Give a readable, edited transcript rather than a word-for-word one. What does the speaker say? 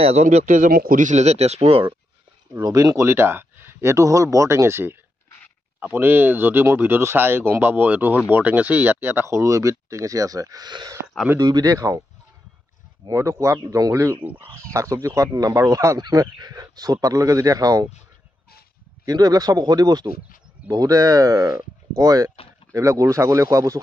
এজন ব্যক্তিয়ে যে মোক সুধিছিলে যে তেজপুৰৰ ৰবীন কলিতা, এইটো হ'ল বৰ টেঙেচি। আপুনি যদি মোৰ ভিডিঅ'টো চাই গম পাব, এইটো হ'ল বৰ টেঙেচি। ইয়াতকৈ এটা সৰু এবিধ টেঙেচি আছে। আমি দুইবিধেই খাওঁ। মইতো খোৱাত জংঘলী শাক চব্জি খোৱাত নাম্বাৰ 1, চ'ত পাতলৈকে যেতিয়া খাওঁ। কিন্তু এইবিলাক চব ঔষধি বস্তু। বহুতে কয় এইবিলাক গৰু ছাগলীয়ে খোৱা বস্তু।